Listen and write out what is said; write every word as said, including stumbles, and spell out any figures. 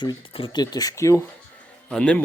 Відкрутити шків, а не